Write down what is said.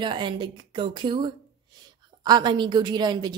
And Goku. I mean Gogeta and Vegeta.